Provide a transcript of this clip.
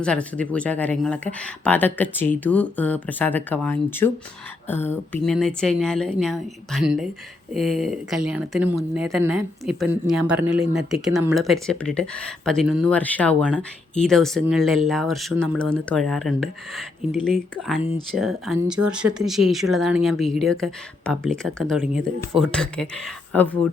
സരസ്വതി പൂജ കാര്യങ്ങളൊക്കെ. അപ്പോൾ അതൊക്കെ ചെയ്തു, പ്രസാദമൊക്കെ വാങ്ങിച്ചു. പിന്നെയെന്ന് വെച്ച് കഴിഞ്ഞാൽ ഞാൻ പണ്ട് കല്യാണത്തിന് മുന്നേ തന്നെ, ഇപ്പം ഞാൻ പറഞ്ഞല്ലോ ഇന്നത്തേക്ക് നമ്മൾ പരിചയപ്പെട്ടിട്ട് 11 വർഷമാവുകയാണ്. ഈ ദിവസങ്ങളിൽ എല്ലാ വർഷവും നമ്മൾ വന്ന് തൊഴാറുണ്ട്. ഇന്ത്യയിൽ 5 വർഷത്തിന് ശേഷമുള്ളതാണ് ഞാൻ വീഡിയോ ഒക്കെ പബ്ലിക്കാക്കാൻ തുടങ്ങിയത്, ഫോട്ടോ ഒക്കെ. ആ.